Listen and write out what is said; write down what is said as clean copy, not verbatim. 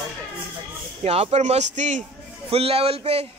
यहाँ पर मस्ती फुल लेवल पे।